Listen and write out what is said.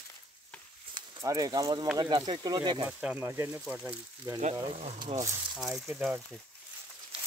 अरे कामात मग जास्त किलो दे. समझ नहीं पड़ रही। हाँ। आई के धर से।